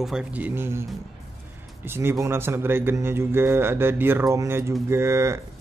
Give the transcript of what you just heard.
5G ini. Di sini penggunaan Snapdragon-nya juga ada di ROM-nya juga.